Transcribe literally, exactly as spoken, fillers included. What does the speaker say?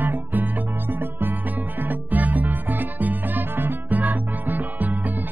(no speech)